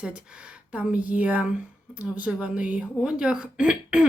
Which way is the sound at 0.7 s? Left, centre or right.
Right.